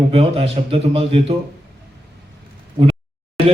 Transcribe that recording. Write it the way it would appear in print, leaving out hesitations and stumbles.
उभे आहोत, हा शब्द तुम्हाला देतो.